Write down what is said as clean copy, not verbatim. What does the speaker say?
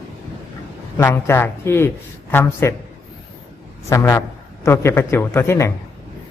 หลังจากที่ทำเสร็จ สำหรับตัวเก็บประจุตัวที่ 1